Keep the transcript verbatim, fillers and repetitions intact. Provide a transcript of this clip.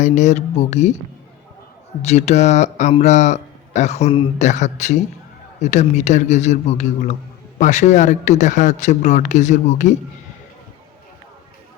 লাইনের বগি, যেটা আমরা এখন দেখাচ্ছি, এটা মিটার গেজের বগিগুলো। পাশে আরেকটি দেখা যাচ্ছে ব্রড গেজের বগি।